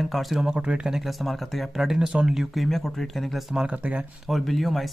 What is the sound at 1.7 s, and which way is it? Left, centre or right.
Speech, centre.